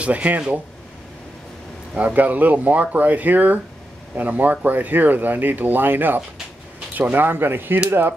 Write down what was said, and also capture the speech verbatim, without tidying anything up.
The handle. I've got a little mark right here and a mark right here that I need to line up. So now I'm gonna heat it up.